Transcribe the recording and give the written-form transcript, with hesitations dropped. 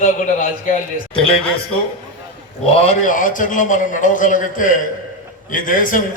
కూడా రాజకీయాలు చేస్తారు. తెలియజేస్తూ వారి ఆచరణలో మనం నడవగలిగితే ఈ దేశం.